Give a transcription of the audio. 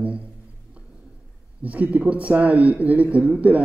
Gli scritti corsari e le lettere luterane.